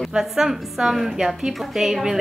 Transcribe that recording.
But some people, they really.